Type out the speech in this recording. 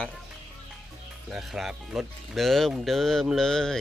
นะครับรถเดิมเดิมเลย